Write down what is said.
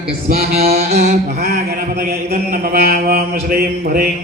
స్వాహ. మహాగణపతయ ఇదం నమః. ఓం శ్రీం హ్రీం.